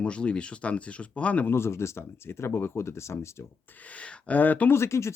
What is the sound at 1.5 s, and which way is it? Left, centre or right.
Speech, left.